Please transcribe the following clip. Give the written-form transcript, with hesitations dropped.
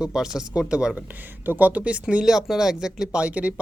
Purchase করতে পারবেন। তো কত পিস নিলে আপনারা এক্স্যাক্টলি পাইকারি